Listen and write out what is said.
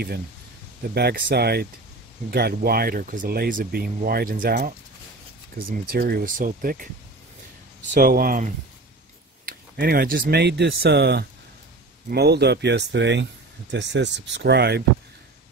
Even. The back side got wider because the laser beam widens out because the material is so thick. So anyway, I just made this mold up yesterday that says subscribe.